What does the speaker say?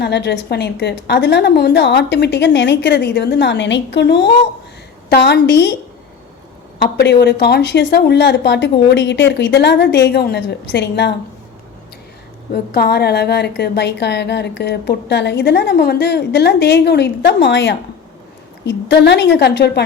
நல்லா ட்ரெஸ் பண்ணியிருக்கு, அதெல்லாம் நம்ம வந்து ஆட்டோமேட்டிக்காக நினைக்கிறது. இது வந்து நான் நினைக்கணும் தாண்டி அப்படி ஒரு கான்ஷியஸாக உள்ள அது பாட்டுக்கு ஓடிக்கிட்டே இருக்கும். இதெல்லாம் தான் தேக உணர்வு, சரிங்களா? கார் அழகாக இருக்குது, பைக் அழகாக இருக்குது, பொட்டால, இதெல்லாம் நம்ம வந்து இதெல்லாம் தேக உணர்வு. இதுதான் மாயா. இதெல்லாம் நீங்கள் கண்ட்ரோல் பண்ண.